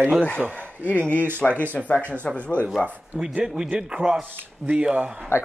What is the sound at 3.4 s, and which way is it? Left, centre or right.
Speech, centre.